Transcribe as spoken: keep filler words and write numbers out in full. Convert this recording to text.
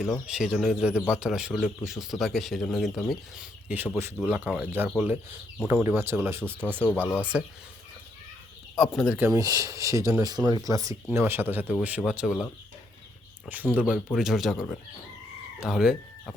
সেই জন্য কিন্তু যাতে বাচ্চারা শরীর একটু সুস্থ থাকে, সেই জন্য কিন্তু আমি এইসব ওষুধগুলো খাওয়াই, যার ফলে মোটামুটি বাচ্চাগুলো সুস্থ আছে ও ভালো আছে। আপনাদেরকে আমি সেই জন্য সোনালি ক্লাসিক নেওয়ার সাথে সাথে অবশ্যই বাচ্চাগুলো সুন্দরভাবে পরিচর্যা করবেন, তাহলে।